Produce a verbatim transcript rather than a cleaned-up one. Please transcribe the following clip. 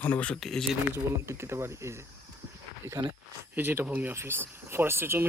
ঘনবসতি। এই যে এদিকে যে বললাম টিকিটে বাড়ি, এই যে এখানে, এই যে এটা ভূমি অফিস, ফরেস্টের জমি।